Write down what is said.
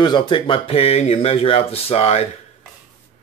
Is I'll take my pen, you measure out the side.